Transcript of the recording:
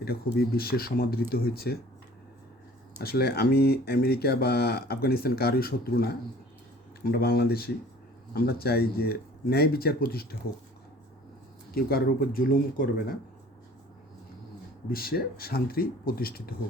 এটা খুবই বিশ্বের সমাদৃত হয়েছে। আসলে আমি আমেরিকা বা আফগানিস্তান কারোই শত্রু না, আমরা বাংলাদেশি। আমরা চাই যে ন্যায় বিচার প্রতিষ্ঠা হোক, কেউ কারোর উপর জুলুম করবে না, বিশ্বে শান্তি প্রতিষ্ঠিত হোক।